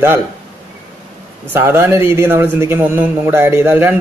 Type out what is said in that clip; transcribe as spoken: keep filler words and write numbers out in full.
സാധാരണ രീതിയിൽ നമ്മൾ ചിന്തിക്കുമ്പോൾ ഒന്നും ഒന്നും കൂടെ ആഡ് ചെയ്താൽ രണ്ട്.